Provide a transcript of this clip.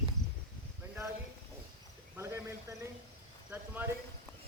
ಬೆಂಡಾಗಿ ಬಲಗೈ ಮೇಲೆ ತನ್ನಿ, ಟಚ್ ಮಾಡಿ.